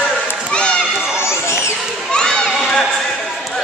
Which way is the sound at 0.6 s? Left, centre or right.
Left.